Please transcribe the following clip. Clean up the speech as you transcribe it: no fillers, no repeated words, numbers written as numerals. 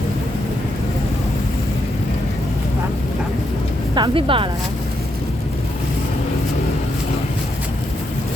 30 บาทเหรอคะ?